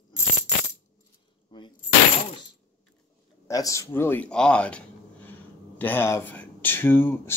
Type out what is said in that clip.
I mean, that's really odd to have two